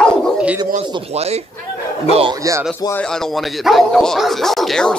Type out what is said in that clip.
He wants to play? No, yeah, that's why I don't want to get big dogs. It scares